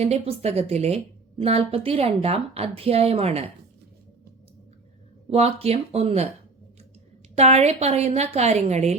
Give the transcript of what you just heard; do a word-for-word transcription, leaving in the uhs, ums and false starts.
പുസ്തകത്തിലെ നാൽപ്പത്തിരണ്ടാം അധ്യായമാണ്. വാക്യം ഒന്ന്. താഴെ പറയുന്ന കാര്യങ്ങളിൽ.